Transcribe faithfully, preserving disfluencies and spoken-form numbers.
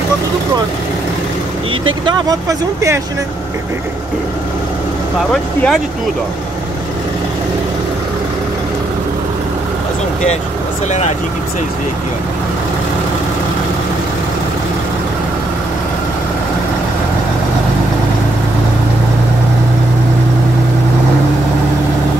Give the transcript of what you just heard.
Ficou tudo pronto. E tem que dar uma volta pra fazer um teste, né? Parou de piar de tudo, ó. Fazer um teste, aceleradinho aqui pra vocês verem aqui, ó.